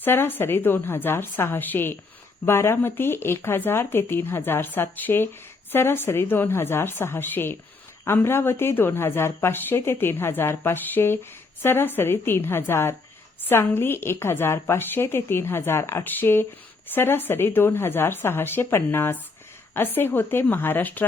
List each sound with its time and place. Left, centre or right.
0.0 s a woman's voice: left